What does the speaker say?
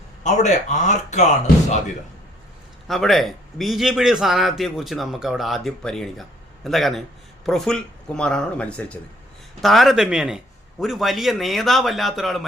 അവിടെ ആർക്കാണ് സാധ്യത? അവിടെ BJPയുടെ സ്ഥാനാർത്ഥിയെക്കുറിച്ച് നമുക്ക് അവിടെ ആദ്യം പരിഗണിക്കാം. എന്താ കാരണം? പ്രഫുൽ കുമാറാണ് അവിടെ മത്സരിച്ചത്. താരതമ്യേനെ ഒരു വലിയ നേതാവല്ലാത്ത ഒരാൾ.